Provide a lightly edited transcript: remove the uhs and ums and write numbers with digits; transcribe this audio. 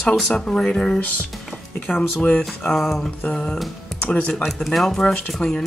Toe separators. It comes with the, what is it, like the nail brush to clean your